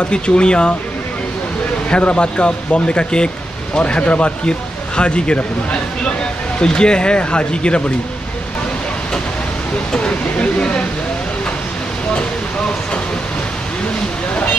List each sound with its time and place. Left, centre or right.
0.1 s speech: left
1.9 s speech: left
9.9 s speech: left